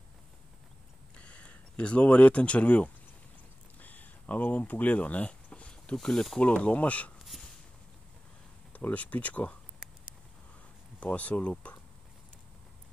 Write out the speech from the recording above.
Je zelo verjeten črvil. Ampak bom pogledal, ne. Tukaj le takole odlomiš tole špičko in pol se olupi.